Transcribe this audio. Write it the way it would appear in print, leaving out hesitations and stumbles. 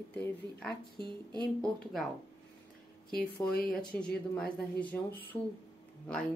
Teve aqui em Portugal, que foi atingido mais na região sul, lá em